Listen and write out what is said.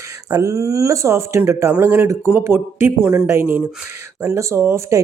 നല്ല സോഫ്റ്റ് ഉണ്ട് കേട്ടോ. നമ്മളിങ്ങനെ എടുക്കുമ്പോൾ പൊട്ടി പോണുണ്ടായിനേനു. നല്ല സോഫ്റ്റ്.